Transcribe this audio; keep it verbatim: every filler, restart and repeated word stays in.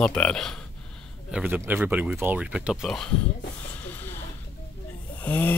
Not bad. Every, everybody we've already picked up, though.